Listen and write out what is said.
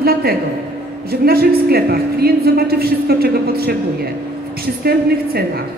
Dlatego, że w naszych sklepach klient zobaczy wszystko, czego potrzebuje, w przystępnych cenach.